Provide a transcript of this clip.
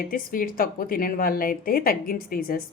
అయితే స్వీట్ తక్కువ తినని వాళ్ళైతే తగ్గించి తీసేసుకో.